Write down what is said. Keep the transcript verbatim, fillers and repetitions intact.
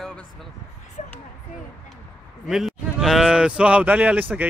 بس خلاص. مين؟ آه سهى وداليا لسه جايين.